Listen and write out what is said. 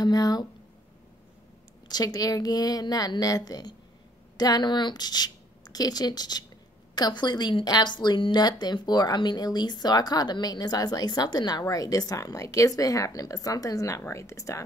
Come out, check the air again, not nothing. Dining room, kitchen, completely, absolutely nothing for, I mean, at least. So I called the maintenance. I was like, something not right this time. Like, it's been happening, but something's not right this time.